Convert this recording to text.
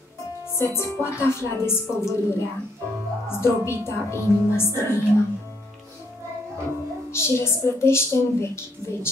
Să-ți poată afla dezpovăluirea zdrobita inimă străină și răsplătește în veci.